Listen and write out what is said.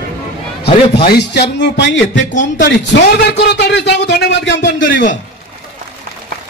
ଆରେ, ଭାଇସ୍ ଚେୟାରଙ୍କ ପାଇଁ ଏତେ କମ ତାଳି, ଜୋରଦାର କର ତାଳି, ତାଙ୍କୁ ଧନ୍ୟବାଦ ଜ୍ଞାପନ କରିବା।